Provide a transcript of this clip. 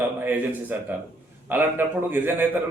Agency చట్టాలు. అలాంటప్పుడు గిరిజనేతరులు.